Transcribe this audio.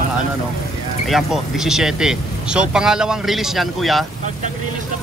Ano, no? Ayan po, 17. So, pangalawang release niyan, kuya. Pag nag-release na.